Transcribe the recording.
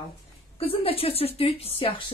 Qızın da köçürtdüyü pis yaxşıdır.